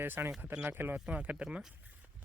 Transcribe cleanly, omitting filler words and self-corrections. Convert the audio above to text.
સાણિયું ખાતર નાખેલું હતું આ ખેતરમાં.